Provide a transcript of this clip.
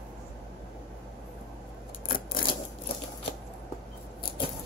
(no speech)